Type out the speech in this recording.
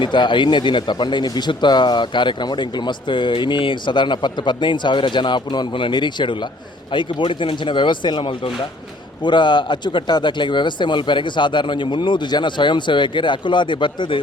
ಇನಿತ ಐದನೇ ದಿನತ್ತ ಪಂಡ ಇನಿ ಬಿಸುತ್ತ ಕಾರ್ಯಕ್ರಮ ಎಂಕುಲು ಮಸ್ತ್ ಇನಿ ಸಾಧಾರಣ 10-15 ಸಾವಿರ ಜನ ಆಪುನು ಅನ್ಪುನ ನಿರೀಕ್ಷೆಡುಲ್ಲ. ಐಕ್ ಬೋಡಿತಿನಂಚಿನ ವ್ಯವಸ್ಥೆ ಎಲ್ಲ ಮಲ್ತೊಂದ. ಪೂರ ಅಚ್ಚುಕಟ್ಟಾದಕ್ಲೆಗ್ ವ್ಯವಸ್ಥೆ ಮಲ್ಪೆರೆಗ್ ಸಾಧಾರಣ ಒಂಜಿ 300 ಜನ ಸ್ವಯಂ ಸೇವಕರು ಅಕುಲಾದೆ ಬತ್ತದು.